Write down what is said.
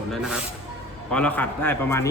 มดเลยนะครับ พอเราขัดได้ประมาณนี้